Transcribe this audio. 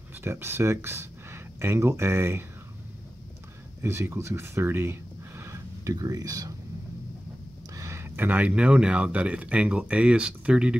Step 6, angle A is equal to 30 degrees. And I know now that if angle A is 30